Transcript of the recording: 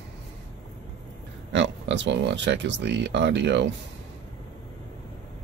Oh, that's what we want to check is the audio.